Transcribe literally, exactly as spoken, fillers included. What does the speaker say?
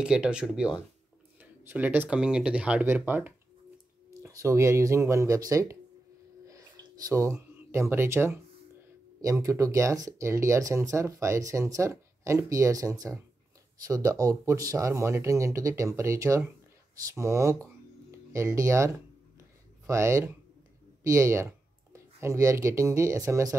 Indicator should be on. So let us coming into the hardware part. So we are using one website. So temperature, M Q two gas, L D R sensor, fire sensor and P I R sensor. So the outputs are monitoring into the temperature, smoke, L D R, fire, P I R, and we are getting the S M S.